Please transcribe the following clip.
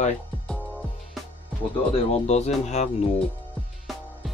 But the other one doesn't have no.